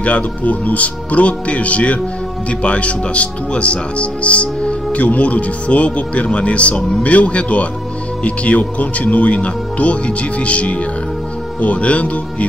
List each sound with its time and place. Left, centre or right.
0.0 s speech: left